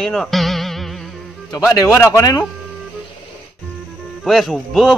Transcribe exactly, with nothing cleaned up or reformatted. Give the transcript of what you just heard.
No. Coba dewa dakone nu. Weh subuh.